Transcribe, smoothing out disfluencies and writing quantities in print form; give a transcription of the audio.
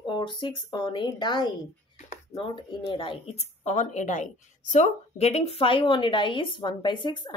Or 6 on a die, not in a die, it's on a die. So getting 5 on a die is 1 by 6.